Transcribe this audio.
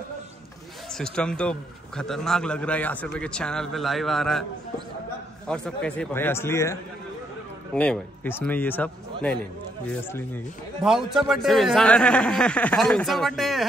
System तो खतरनाक लग रहा है, यासिर भाई के चैनल पे लाइव आ रहा है। और सब कैसे भाई? असली है? नहीं भाई। इसमें ये सब? नहीं नहीं, ये असली नहीं है। भाऊचा बर्थडे, भाऊचा बर्थडे।